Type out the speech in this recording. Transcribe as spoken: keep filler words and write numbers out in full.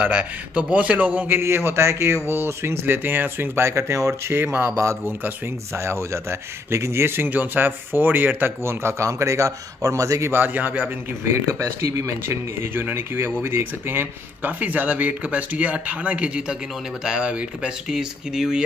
रहा है। तो बहुत से लोगों के लिए होता है कि वो स्विंग्स लेते हैं, स्विंग्स बाय करते हैं और छः माह बाद वो उनका स्विंग ज़ाया हो जाता है। लेकिन ये स्विंग जो सा है फोर ईयर तक वो उनका काम करेगा। और मज़े की बात, यहाँ पे आप इनकी वेट कैपेसिटी भी मेंशन जो इन्होंने की हुई है वो भी देख सकते हैं। काफ़ी ज़्यादा वेट कैपेसिटी है, अट्ठारह के जी तक इन्होंने बताया हुआ है वेट कैपेसिटी इसकी दी हुई है।